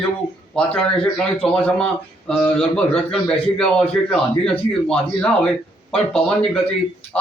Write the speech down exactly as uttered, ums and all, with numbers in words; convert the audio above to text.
જેવું વાતાવરણ રહેશે, કારણ કે ચોમાસામાં લગભગ રજકણ બેસી ગયા હોય છે એટલે આંધી નથી, આંધી ના આવે, પણ પવનની ગતિ.